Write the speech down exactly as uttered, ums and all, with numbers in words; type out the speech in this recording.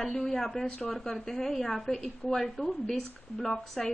Value यहाँ पे store करते हैं। यहाँ पे equal to disk block size.